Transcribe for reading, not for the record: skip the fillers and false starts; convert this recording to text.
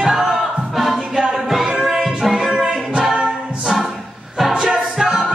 Off. You gotta rearrange, rearrange us. Just stop.